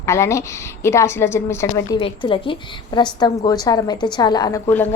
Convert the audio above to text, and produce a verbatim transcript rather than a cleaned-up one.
అలానే ఈ రాశిలో జన్మించినటువంటి వ్యక్తులకి ప్రస్తుతం గోచారం అయితే చాలా అనుకూలంగా.